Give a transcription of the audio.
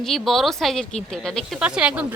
জি, বড় সাইজের কিন্তু এটা দেখতে পাচ্ছেন একদম।